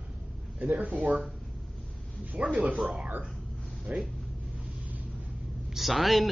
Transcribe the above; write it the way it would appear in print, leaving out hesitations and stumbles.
And therefore, the formula for r, right? Sine